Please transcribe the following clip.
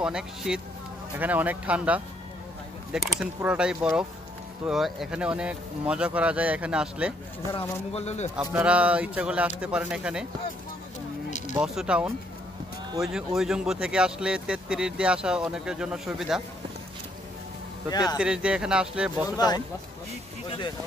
অনেক শীত, এখানে অনেক ঠান্ডা, দেখতেছেন পুরোটাই বরফ। তো এখানে অনেক মজা করা যায় এখানে আসলে। আপনারা ইচ্ছা করলে আসতে পারেন এখানে। বসু টাউন, উইজংবু থেকে আসলে 33 দিয়ে আসা অনেকের জন্য সুবিধা। তো 33 দিয়ে এখানে আসলে বসু টাউন।